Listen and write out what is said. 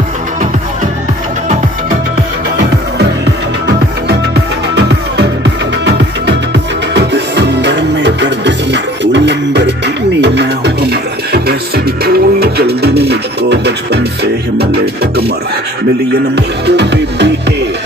दिसंबर में कर दिसंबर, तू लंबरगिनी मैं हूँ हमर। वैसे भी कोई जल्दी नहीं मुझको, बचपन से ही मले कमर। Million metre BBA।